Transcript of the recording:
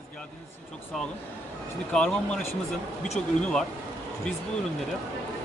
Geldiğiniz için çok sağ olun. Şimdi Kahramanmaraş'ımızın birçok ürünü var. Biz bu ürünleri